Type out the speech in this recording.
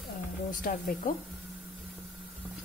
Roast ಆಗಬೇಕು.